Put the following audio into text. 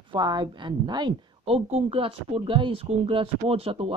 5 and 9. Og congrats pod guys, congrats pod sa tuwa.